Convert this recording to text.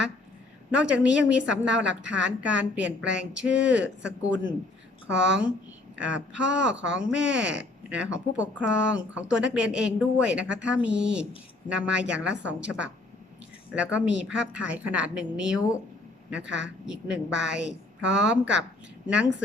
นอกจากนี้ยังมีสำเนาหลักฐานการเปลี่ยนแปลงชื่อสกุลของ พ่อของแม่นะของผู้ปกครองของตัวนักเรียนเองด้วยนะคะ ถ้ามีนำมาอย่างละ2ฉบับ แล้วก็มีภาพถ่ายขนาด 1 นิ้วนะคะ อีก 1 ใบ พร้อมกับหนังสือ